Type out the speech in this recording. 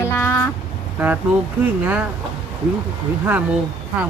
ลา 8โมงครึ่งนะฮะถึง5โมง5